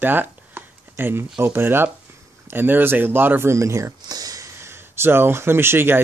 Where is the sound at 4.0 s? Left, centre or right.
Right.